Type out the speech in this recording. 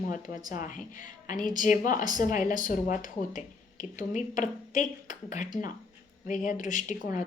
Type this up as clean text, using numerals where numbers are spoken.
महत्त्वाचं आहे. आणि जेव्हा असं व्हायला सुरुवात होते की तुम्ही प्रत्येक घटना वेगळ्या दृष्टिकोनातून.